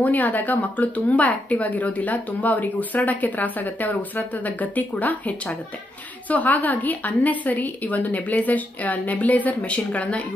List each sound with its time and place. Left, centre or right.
0.0 s a woman's voice: left
6.2 s a woman's voice: left